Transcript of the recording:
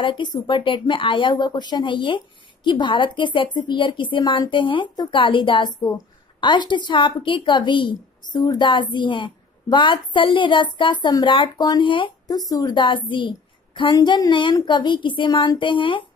के super TET में आया हुआ क्वेश्चन है ये कि भारत के शेक्सपियर किसे मानते हैं? तो कालिदास को। अष्टछाप के कवि सूरदास जी हैं। वात्सल्य रस का सम्राट कौन है? तो सूरदास जी। खंजन नयन कवि किसे मानते हैं?